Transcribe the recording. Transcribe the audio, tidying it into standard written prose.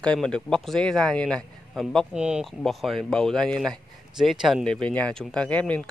Cây mà được bóc rễ ra như này, bóc bỏ khỏi bầu ra như này, rễ trần để về nhà chúng ta ghép lên.